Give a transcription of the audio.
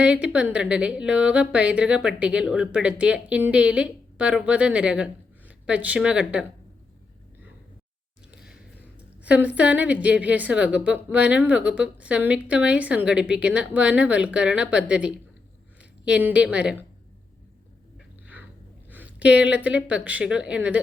2012-ലെ ലോക പൈതൃക പട്ടികയിൽ ഉൾപ്പെടുത്തിയ ഇന്ത്യയിലെ പർവ്വതനിരകൾ പശ്ചിമഘട്ടം. സംസ്ഥാന വിദ്യാഭ്യാസ വകുപ്പും വനം വകുപ്പും സംയുക്തമായി സംഘടിപ്പിക്കുന്ന വനവൽക്കരണ പദ്ധതി എൻ്റെ മരം. കേരളത്തിലെ പക്ഷികൾ എന്നത്.